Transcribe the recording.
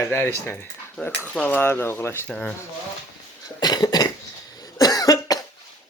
Hər işləri. Və kuklaları da oğraşdı. Ha.